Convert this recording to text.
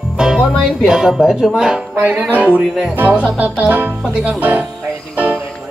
Kok main biasa bae, cuma mainnya nang burine. Kalau saya tetel petikan bae. Kayak sing.